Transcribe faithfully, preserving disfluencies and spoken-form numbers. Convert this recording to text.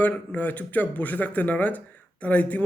চুপচাপ বসে থাকতে নারাজ। তারা ইতিমধ্যে।